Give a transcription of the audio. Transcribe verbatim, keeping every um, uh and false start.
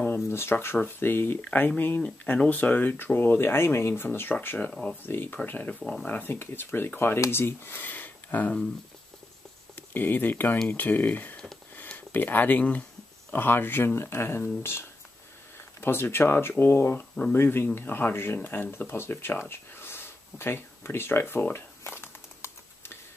The structure of the amine and also draw the amine from the structure of the protonated form. And I think it's really quite easy. Um, you're either going to be adding a hydrogen and positive charge or removing a hydrogen and the positive charge. Okay, pretty straightforward.